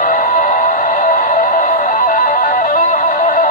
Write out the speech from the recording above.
(no speech)